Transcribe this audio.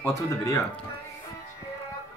What's with the video?